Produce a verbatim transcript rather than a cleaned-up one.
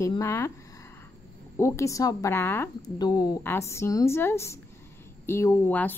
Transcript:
Queimar o que sobrar do as cinzas e o açúcar.